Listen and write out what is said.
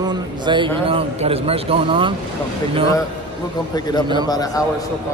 Zay, you know, got his merch going on. Come pick it up. We'll come pick it up in about an hour or so.